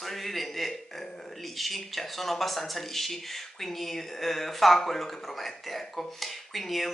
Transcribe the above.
Li rende lisci, cioè sono abbastanza lisci, quindi fa quello che promette, ecco. Quindi.